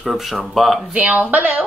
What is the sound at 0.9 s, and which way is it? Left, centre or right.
Speech, right.